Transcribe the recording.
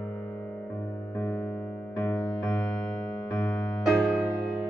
(no speech)